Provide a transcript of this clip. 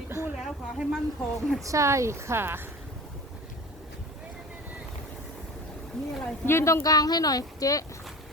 คู่แล้วขอให้มั่นคง ใช่ค่ะ นี่อะไรคะ ยืนตรงกลางให้หน่อยเจ๊